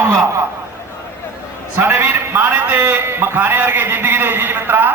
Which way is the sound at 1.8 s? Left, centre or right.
Right.